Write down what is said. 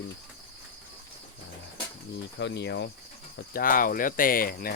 มีข้าวเหนียวข้าวเจ้าแล้วแต่นะ